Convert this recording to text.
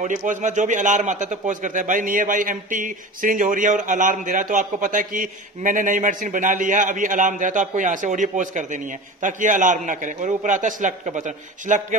Audio pause में जो भी अलार्म आता है तो पॉज करता है। भाई नहीं है भाई, एम्प्टी सिरिंज हो रही है और अलार्म दे रहा है, तो आपको पता है कि मैंने नई मेडिसिन बना ली है, अभी अलार्म दे रहा है, तो आपको यहाँ से ऑडियो पॉज कर देनी है ताकि ये अलार्म ना करे। और ऊपर आता है सिलेक्ट का बटन, सिलेक्ट के।